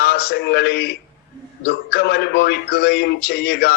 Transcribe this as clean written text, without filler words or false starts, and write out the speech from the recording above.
പ്രയാസങ്ങളിൽ ദുഃഖമനുഭവിക്കുകയും ചെയ്യുക.